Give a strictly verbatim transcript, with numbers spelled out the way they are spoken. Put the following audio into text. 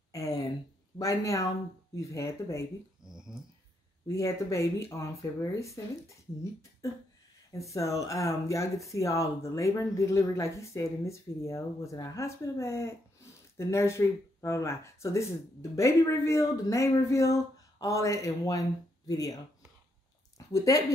And by now, we've had the baby. Mm-hmm. We had the baby on February seventeenth. And so um, y'all get to see all of the labor and delivery, like he said in this video. Was in our hospital bag, the nursery, blah, blah, blah. So this is the baby reveal, the name reveal, all that in one video. With that being